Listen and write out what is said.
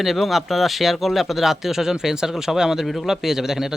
এবং আপনারা শেয়ার করলে আপনাদের আত্মীয় স্বজন, ফ্রেন্ড সার্কেল সবাই আমাদের ভিডিওগুলো পেয়ে যাবে। দেখেন এটা।